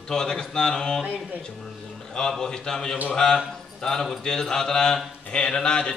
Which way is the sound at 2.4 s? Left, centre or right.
Centre.